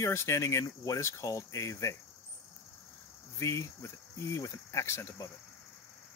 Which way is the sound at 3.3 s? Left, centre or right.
Left.